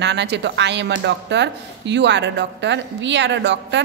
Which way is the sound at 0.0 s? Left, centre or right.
Right.